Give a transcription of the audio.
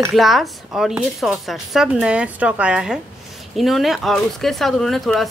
Glass और ये saucer सब नया स्टॉक आया है इन्होंने। और उसके साथ उन्होंने थोड़ा